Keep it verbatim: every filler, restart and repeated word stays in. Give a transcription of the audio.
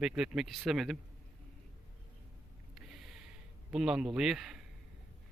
Bekletmek istemedim. Bundan dolayı.